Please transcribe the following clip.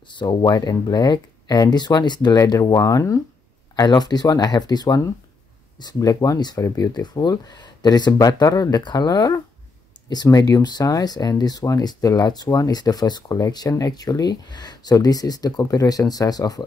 So white and black. And this one is the leather one. I love this one. I have this one. This black one is very beautiful. There is a butter, the color is medium size, and this one is the large one, is the first collection actually. So this is the comparison size of